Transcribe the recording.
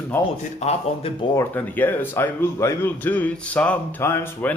Note it up on the board, and yes, I will do it sometimes when